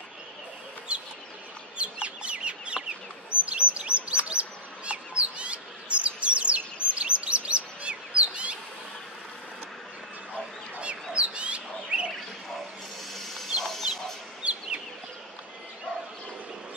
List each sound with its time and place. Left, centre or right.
0.9 s chicken: right
3.4 s bird vocalization: right
4.3 s bird: right
10.8 s bird: right
13.6 s chicken: centre
14.4 s chicken: right